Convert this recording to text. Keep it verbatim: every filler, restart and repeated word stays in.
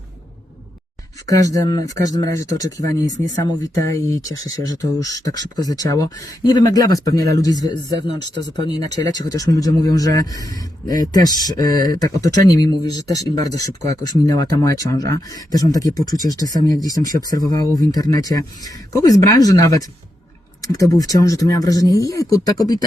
W każdym, w każdym razie to oczekiwanie jest niesamowite i cieszę się, że to już tak szybko zleciało. Nie wiem, jak dla Was, pewnie dla ludzi z, z zewnątrz to zupełnie inaczej leci, chociaż mi ludzie mówią, że e, też, e, tak otoczenie mi mówi, że też im bardzo szybko jakoś minęła ta moja ciąża. Też mam takie poczucie, że czasami jak gdzieś tam się obserwowało w internecie kogoś z branży nawet, kto był w ciąży, to miałam wrażenie, jejku, ta kobieta.